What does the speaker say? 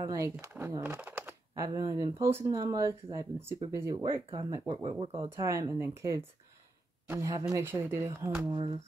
Like, you know, I haven't really been posting that much because I've been super busy with work. I'm like work, work, work all the time, and then kids, and having to make sure they do their homework.